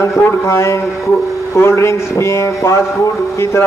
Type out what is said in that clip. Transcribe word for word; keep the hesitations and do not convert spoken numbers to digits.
Food खाएं, cold drinks पिएं, fast food की तरफ।